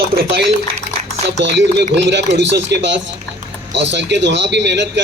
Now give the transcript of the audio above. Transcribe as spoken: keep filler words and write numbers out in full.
Profile सब Bollywood में घूम रहा है प्रोड्यूसर्स के पास और संकेत वहाँ भी मेहनत कर।